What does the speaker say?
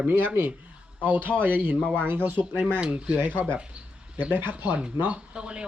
แบบนี้ครับนี่ เอาท่อใยหินมาวางให้เขาซุกได้มั่งเผื่อให้เขาแบบได้พักผ่อนเนาะ โตเร็ว